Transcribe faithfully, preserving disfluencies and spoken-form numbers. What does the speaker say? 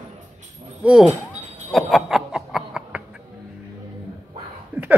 Oh.